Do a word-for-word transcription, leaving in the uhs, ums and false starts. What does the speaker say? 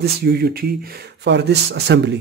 This U U T for this assembly.